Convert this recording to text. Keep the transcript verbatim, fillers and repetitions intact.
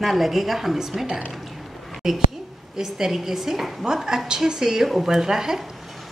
लगेगा हम इसमें डालेंगे। देखिए इस तरीके से बहुत अच्छे से ये उबल रहा है।